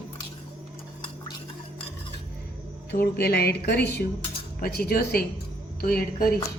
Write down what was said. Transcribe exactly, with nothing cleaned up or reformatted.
થોડું પહેલાં એડ કરીશું, પછી જોશે તો એડ કરીશું.